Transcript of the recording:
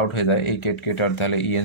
Out হয়ে যায়, এই কেট কেট আউট, তাহলে ইএন।